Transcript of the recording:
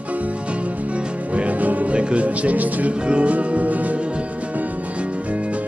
Where the liquor tastes too good.